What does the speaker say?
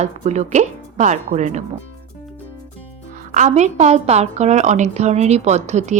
পাল্পগুলোকে বার করে নেব। আমের পাল্প বার করার অনেক ধরনেরই পদ্ধতি।